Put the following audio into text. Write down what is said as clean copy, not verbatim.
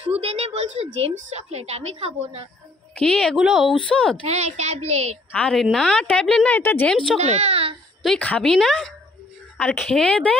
ওষুধ এনে বলছো জেমস চকলেট, আমি খাবো না। কি এগুলো ঔষধ? হ্যাঁ, ট্যাবলেট। আরে না, ট্যাবলেট না, এটা জেমস চকলেট। তুই খাবি না? আর খেয়ে দে।